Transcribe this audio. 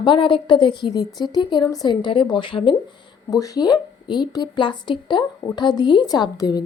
আবার আরেকটা দেখিয়ে দিচ্ছি, ঠিক এরম সেন্টারে বসাবেন, বসিয়ে এই প্লাস্টিকটা ওঠা দিয়েই চাপ দেবেন।